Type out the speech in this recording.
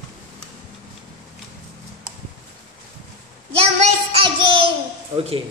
Yummies again. Okay.